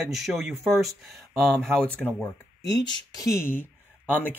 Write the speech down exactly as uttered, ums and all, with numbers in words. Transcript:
And show you first um, how it's gonna work. Each key on the